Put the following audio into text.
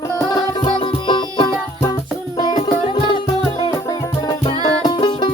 করছস বিয়া, শুনলে তোর মা কলেজে।